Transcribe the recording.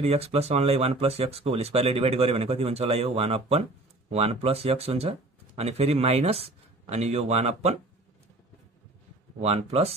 X plus वानलाई one plus एक्सको whole स्क्वायरले divide गर्यो भने कति हुन्छ होला? यो 1 upon 1 plus x हुन्छ। अनि फेरि माइनस, अनि यो 1 upon 1 plus।